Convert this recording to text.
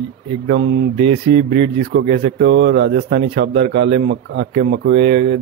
एकदम देसी ब्रीड जिसको कह सकते हो, राजस्थानी छापदार काले आँख के मकवे।